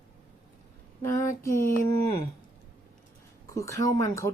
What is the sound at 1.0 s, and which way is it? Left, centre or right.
Speech, centre.